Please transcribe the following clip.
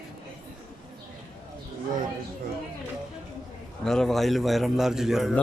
Merhaba, hayırlı bayramlar diliyorum.